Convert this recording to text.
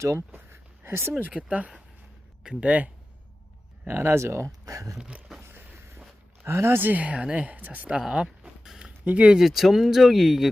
좀 했으면 좋겠다. 근데 안 하죠. 안 하지, 안 해. 자, 스탑. 이게 이제 점적이 이게.